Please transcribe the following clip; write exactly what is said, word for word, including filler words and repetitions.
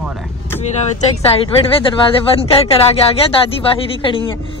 मेरा बच्चा एक्साइटमेंट में दरवाजे बंद कर कर आगे आ गया, दादी बाहर ही खड़ी है।